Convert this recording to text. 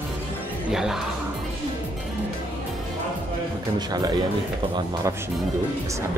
يلا ما كانوش على أيامي، فطبعا ما أعرفش مين دول، بس حبيت.